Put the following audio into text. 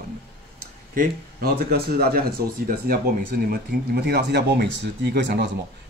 OK，然后这个是大家很熟悉的新加坡美食，你们听到新加坡美食，第一个想到什么？